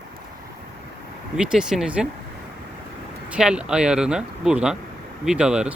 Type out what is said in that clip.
Vitesinizin tel ayarını buradan vidaları.